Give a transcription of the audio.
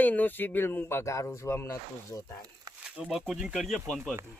એનું સિબિલ હું બગાડું છું હમણાં, તું જોતા. તો બકુજીને કરીએ ફોન પર.